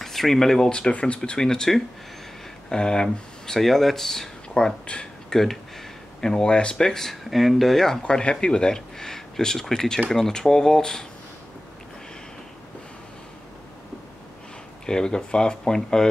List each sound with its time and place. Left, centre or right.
0.0 s speech: centre
0.7 s speech: centre
1.4 s speech: centre
8.0 s speech: centre
14.9 s speech: centre